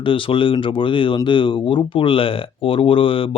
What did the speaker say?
சொல்லுகின்ற பொழுது இது வந்து உறுப்புள்ள ஒரு ஒரு.